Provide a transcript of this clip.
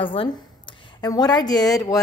Muslin. And what I did was